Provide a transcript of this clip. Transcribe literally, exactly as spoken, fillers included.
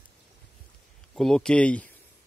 Coloquei.